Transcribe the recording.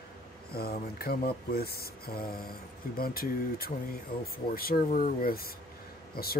And come up with Ubuntu 20.04 server with a